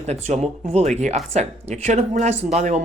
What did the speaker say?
На цьому великий акцент. Якщо я не помиляюсь, на даний момент.